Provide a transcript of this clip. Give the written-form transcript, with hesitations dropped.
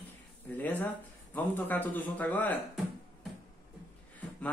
Beleza? Vamos tocar tudo junto agora?